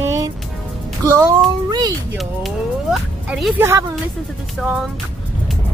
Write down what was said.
Glory, yo. And if you haven't listened to the song,